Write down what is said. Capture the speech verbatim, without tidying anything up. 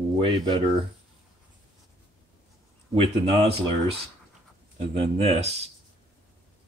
Way better with the Nosler's than this.